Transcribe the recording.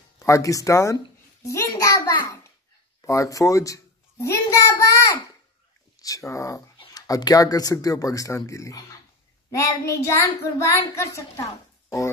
पाकिस्तान जिंदाबाद। पाक फौज जिंदाबाद। अच्छा, आप क्या कर सकते हो पाकिस्तान के लिए? मैं अपनी जान कुर्बान कर सकता हूँ। और।